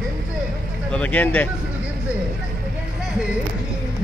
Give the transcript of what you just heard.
どうぞ減税。